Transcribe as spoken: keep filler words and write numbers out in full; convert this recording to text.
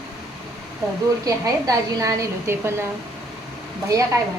तर दोडके आहेत, दाजीनं आणले होते, पण भैया काय.